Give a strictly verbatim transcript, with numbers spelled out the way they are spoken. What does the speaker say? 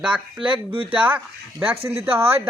ডাক প্লেগ দুইটা ভ্যাকসিন দিতে হয়।